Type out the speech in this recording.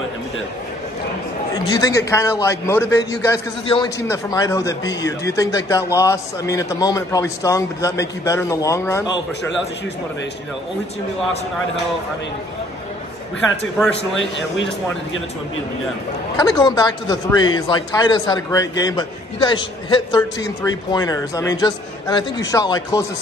And we did. Do you think it kind of like motivated you guys? Because it's the only team that from Idaho that beat you. Do you think that that loss, I mean, at the moment it probably stung, but did that make you better in the long run? Oh, for sure. That was a huge motivation. You know, only team we lost in Idaho. I mean, we kind of took it personally, and we just wanted to give it to them and beat them again. Kind of going back to the threes, like Titus had a great game, but you guys hit 13 three-pointers. I mean, and I think you shot like close to